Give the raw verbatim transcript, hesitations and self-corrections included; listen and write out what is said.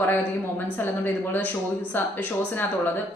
കുറേ അധികം മൊമെന്റ്സ് അല്ലെന്നുണ്ടെങ്കിൽ ഇതുപോലെ ഷോസ് ഷോസിനകത്തുള്ളത്.